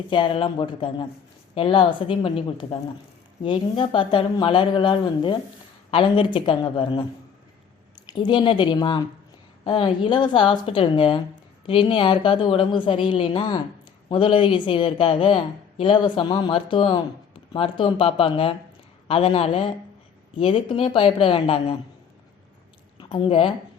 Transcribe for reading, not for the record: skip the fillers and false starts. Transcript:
சேரெல்லாம் போட்டிருக்காங்க. எல்லா வசதியும் பண்ணி கொடுத்துருக்காங்க. எங்கே பார்த்தாலும் மலர்களால் வந்து அலங்கரிச்சிருக்காங்க பாருங்கள். இது என்ன தெரியுமா? இலவச ஹாஸ்பிட்டலுங்க. திடீர்னு யாருக்காவது உடம்பு சரியில்லைன்னா முதலுதவி செய்வதற்காக இலவசமாக மருத்துவம் பார்ப்பாங்க. அதனால் எதுக்குமே பயப்பட வேண்டாங்க. அங்கே.